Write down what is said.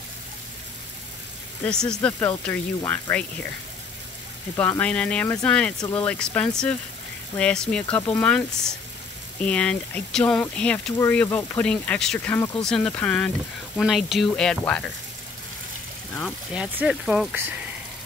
This is the filter you want right here. I bought mine on Amazon. It's a little expensive. Lasts me a couple months. And I don't have to worry about putting extra chemicals in the pond when I do add water. Well, that's it, folks.